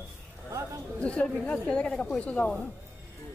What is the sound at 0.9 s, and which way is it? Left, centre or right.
A woman's voice, centre.